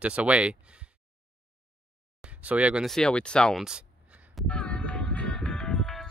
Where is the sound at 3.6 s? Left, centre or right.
Centre.